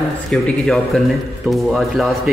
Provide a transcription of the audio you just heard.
Security की job करने, तो आज लास्ट डे।